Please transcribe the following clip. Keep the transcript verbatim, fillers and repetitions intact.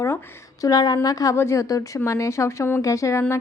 চুলা রান্না খাবো, যেহেতু মানে সবসময় গ্যাসের রান্না।